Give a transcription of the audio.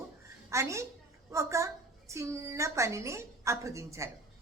అని ఒక చిన్న పనిని అప్పగించారు.